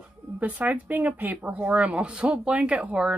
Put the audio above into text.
Besides being a paper whore, I'm also a blanket whore.